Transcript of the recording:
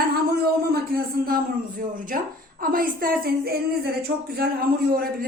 Ben hamur yoğurma makinesinde hamurumuzu yoğuracağım. Ama isterseniz elinizle de çok güzel hamur yoğurabilirsiniz.